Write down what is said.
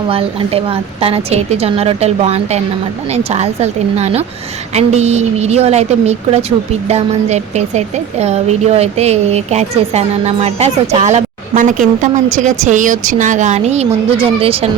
వాళ్ళు అంటే తన చేతి జొన్న రొట్టెలు బాగుంటాయి అన్నమాట. నేను చాలాసార్లు తిన్నాను. అండ్ ఈ వీడియోలో అయితే మీకు కూడా చూపిద్దామని చెప్పేసి అయితే వీడియో అయితే క్యాచ్ చేశాను అన్నమాట. సో చాలా మనకి ఎంత మంచిగా చేయొచ్చినా కానీ ముందు జనరేషన్.